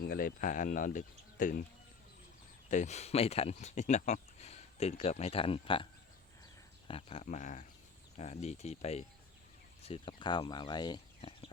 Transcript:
ก็เลยพานอนดึกตื่น ไม่ทันพี่น้อง ตื่นเกือบไม่ทันพระ มาดีที่ไป ซื้อกับข้าวมาไว้